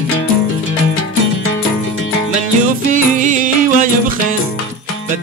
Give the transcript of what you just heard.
من يوفي ويبخس.